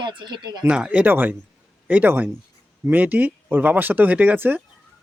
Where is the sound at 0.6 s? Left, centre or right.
Centre.